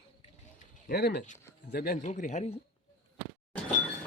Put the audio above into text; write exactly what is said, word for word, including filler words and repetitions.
હે રે, મેં જગાની છોકરી હારી છે.